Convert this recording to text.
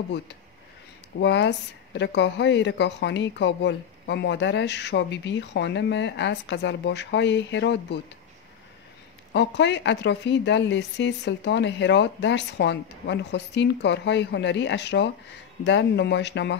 بود و از رکاهای رکاخانه کابل و مادرش شابیبی خانم از قزلباش‌های هرات بود. آقای اطرافی در لیسه سلطان هرات درس خواند و نخستین کارهای هنری اش را در نمایشنامه.